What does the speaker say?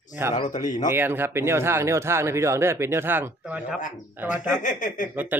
ครับ หาลอตเตอรี่เนาะ แม่นครับ เป็นแนวทาง แนวทางนะพี่น้องเด้อ เป็นแนวทาง แต่ว่าจับ แต่ว่าจับ ลอตเตอ